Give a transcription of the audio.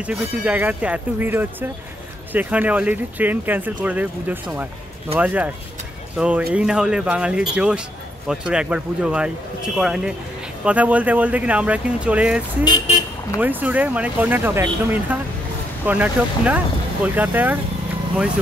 কিছু কিছু জায়গাতে এত ভিড় হচ্ছে, সেখানে already train cancel করে দেবে পুজোর সময়, ভাবা যায়। তো এই না হলে বাঙালির জোশ, বছরে একবার পুজো ভাই, কিছু করার নেই। কথা বলতে বলতে কিনা আমরা কিন্তু চলে এসেছি মহীশূরে, মানে কর্ণাটক, একদমই না কর্ণাটক না, কলকাতার মহীশূর।